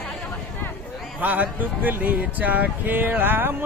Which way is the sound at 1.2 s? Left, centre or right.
Right.